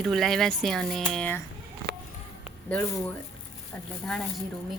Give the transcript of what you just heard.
જીરું લાવ્યા છે અને દળવું એટલે ધાણા જીરું.